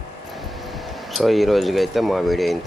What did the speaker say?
So ఈ రోజుకైతే మా video ఇంతే.